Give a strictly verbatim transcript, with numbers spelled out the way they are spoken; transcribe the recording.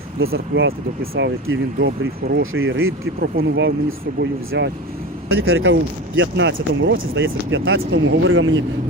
До зарплати дописав, який він добрий, хороший, рибки пропонував мені з собою взяти. Лікар, яка у п'ятнадцятому році, здається, в п'ятнадцятому, говорила мені.